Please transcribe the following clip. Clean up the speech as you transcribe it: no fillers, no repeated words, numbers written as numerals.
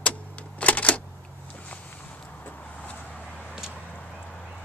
(no speech)